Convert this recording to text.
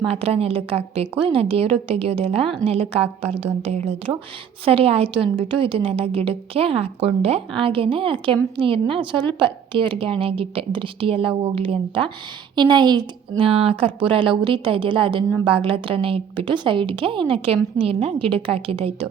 ಮಾತ್ರ ನೆಲಕ್ಕೆ ಹಾಕಬೇಕು, ಇನ್ನು ದೇವ್ರಿಗೆ ತೆಗೆಯೋದೆಲ್ಲ ನೆಲಕ್ಕೆ ಹಾಕ್ಬಾರ್ದು ಅಂತ ಹೇಳಿದ್ರು. ಸರಿ ಆಯಿತು ಅಂದ್ಬಿಟ್ಟು ಇದನ್ನೆಲ್ಲ ಗಿಡಕ್ಕೆ ಹಾಕ್ಕೊಂಡೆ. ಹಾಗೆಯೇ ಕೆಂಪು ನೀರನ್ನ ಸ್ವಲ್ಪ ದೇವ್ರಿಗೆ ಹಣೆಗಿಟ್ಟೆ, ದೃಷ್ಟಿಯೆಲ್ಲ ಹೋಗಲಿ ಅಂತ. ಇನ್ನು ಈ ಕರ್ಪೂರ ಎಲ್ಲ ಉರಿತಾ ಇದೆಯಲ್ಲ, ಅದನ್ನು ಬಾಗ್ಲ ಹತ್ರನೇ ಇಟ್ಬಿಟ್ಟು ಸೈಡ್ಗೆ ಇನ್ನು ಕೆಂಪು ನೀರನ್ನ ಗಿಡಕ್ಕೆ ಹಾಕಿದ್ದಾಯಿತು.